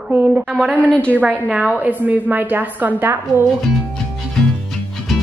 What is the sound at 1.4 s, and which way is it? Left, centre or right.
A woman's voice, right.